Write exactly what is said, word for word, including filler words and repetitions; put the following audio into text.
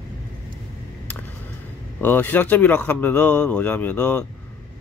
어, 시작점이라 하면은 뭐냐면은.